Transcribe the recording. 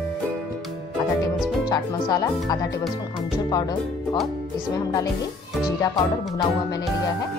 आधा टेबलस्पून चाट मसाला, आधा टेबलस्पून अमचूर पाउडर और इसमें हम डालेंगे जीरा पाउडर भुना हुआ मैंने लिया है।